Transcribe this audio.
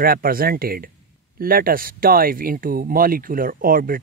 represented. Let us dive into molecular orbit.